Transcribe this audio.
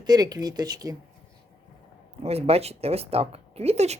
Чотири квіточки. Ось бачите, ось так. Квіточка.